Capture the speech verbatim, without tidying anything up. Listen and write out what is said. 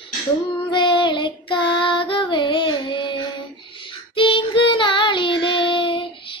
உம் வேலைக்காகவே தீங்கு நாளிலே.